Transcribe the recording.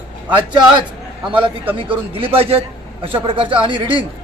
आजच्या आज आम्हाला ती कमी करून दिली पाहिजेत अशा प्रकारच्या आणि रिडिंग.